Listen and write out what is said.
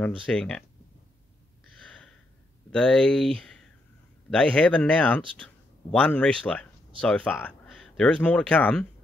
I'm seeing it. They have announced one wrestler so far. There is more to come.